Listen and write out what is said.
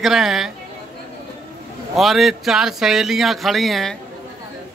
रहे हैं और ये चार सहेलियां खड़ी हैं।